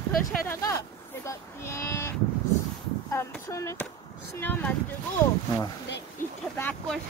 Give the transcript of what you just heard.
Push 하다가 내가 예, 손을 snow 만들고 네, 이렇게 backwards.